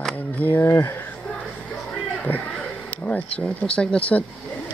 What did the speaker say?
In here, but alright, so it looks like that's it.